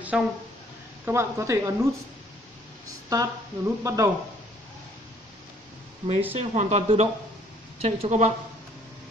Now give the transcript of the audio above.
Xong, các bạn có thể ấn nút Start, nút bắt đầu. Máy sẽ hoàn toàn tự động chạy cho các bạn.